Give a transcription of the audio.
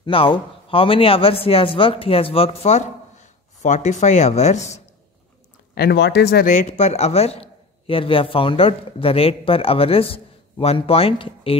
Now, how many hours he has worked? He has worked for 45 hours. And what is the rate per hour? Here we have found out the rate per hour is 1.80.